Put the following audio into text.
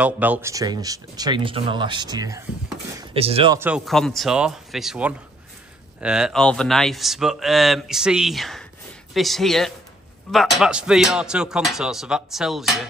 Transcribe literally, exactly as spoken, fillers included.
Belt's changed, changed on the last year. This is auto contour, this one. Uh, all the knives, but um, you see this here, that, that's the auto contour, so that tells you.